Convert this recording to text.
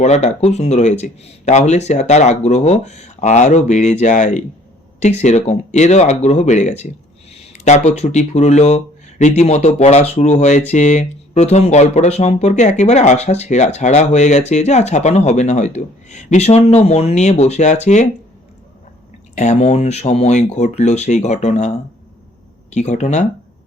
পড়াটা খুব সুন্দর হয়েছে, তাহলে সে তার আগ্রহ আরও বেড়ে যায়। ঠিক সেরকম এরও আগ্রহ বেড়ে গেছে। তারপর ছুটি ফুরলো, রীতিমতো পড়া শুরু হয়েছে। প্রথম গল্পটা সম্পর্কে একেবারে আশা ছাড়া হয়ে গেছে যে আর ছাপানো হবে না হয়তো। বিষণ্ণ মন নিয়ে বসে আছে। এমন সময় ঘটল সেই ঘটনা। কি ঘটনা?